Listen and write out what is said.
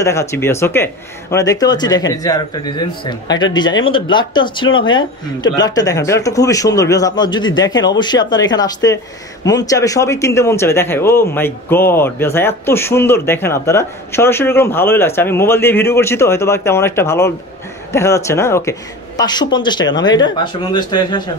দেখাচ্ছি বিয়াস। ওকে, আমরা দেখতে পাচ্ছি, দেখেন এই যে আরেকটা ডিজাইন, সেম একটা ডিজাইন। এর মধ্যে ব্ল্যাকটা ছিল না ভাইয়া? এটা ব্ল্যাকটা দেখেন, ব্ল্যাকটা খুবই সুন্দর বিয়াস। আপনারা যদি দেখেন অবশ্যই আপনারা এখানে আসতে মন চাবে, সবই কিনতে মন চাবে। দেখায়, ও মাই গড বিয়াস, এত সুন্দর। দেখেন আপনারা সরাসরি এরকম ভালোই লাগছে। আমি মোবাইল দিয়ে ভিডিও করছি তো হয়তো বা তেমন একটা ভালো দেখা যাচ্ছে না। ওকে, 550 টাকা না ভাই এটা? 550 টাকা শেষ।